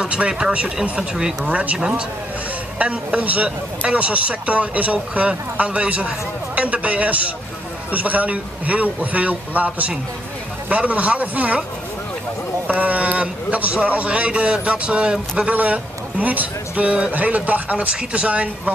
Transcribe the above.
2 Parachute Infantry Regiment. En onze Engelse sector is ook aanwezig en de BS. Dus we gaan u heel veel laten zien. We hebben een half uur. Dat is als reden dat we willen niet de hele dag aan het schieten zijn.